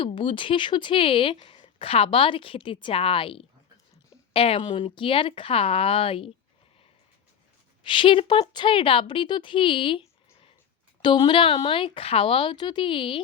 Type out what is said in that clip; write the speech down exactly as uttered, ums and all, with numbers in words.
বুঝে সুঝে খাবার খেতে চাই, এমন কি আর খাই। সের পাঁচ ছয় রাবড়ি দধি তোমরা আমায় খাওয়াও যদি।